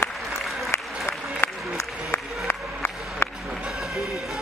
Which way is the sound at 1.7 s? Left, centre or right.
Left.